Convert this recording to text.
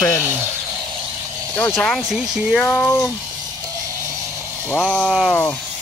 เป็น เจ้าช้างสีเขียว ว้าว